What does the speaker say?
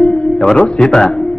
ఎవరు? సీత.